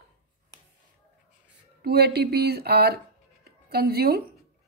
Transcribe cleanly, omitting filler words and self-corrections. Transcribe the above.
2 ATPs are consumed.